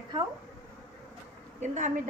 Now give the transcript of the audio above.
দেখাও। কিন্তু আমি।